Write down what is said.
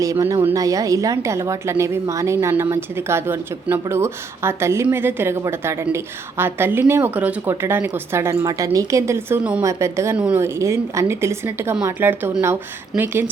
ఏమన్నా ఉన్నాయా? ఇలాంటి అలవాట్లు అనేవి మానే నాన్న, మంచిది కాదు అని చెప్పినప్పుడు ఆ తల్లి మీద తిరగబడతాడండి. ఆ తల్లినే ఒకరోజు కొట్టడానికి వస్తాడనమాట. నీకేం తెలుసు, నువ్వు మా పెద్దగా నువ్వు ఏం అన్నీ తెలిసినట్టుగా మాట్లాడుతూ ఉన్నావు, నీకేం.